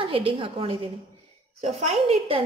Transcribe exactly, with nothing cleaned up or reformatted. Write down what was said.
ನಾನು ಹೆಡ್ಡಿಂಗ್ ಹಾಕೊಂಡಿದ್ದೀನಿ. So find it.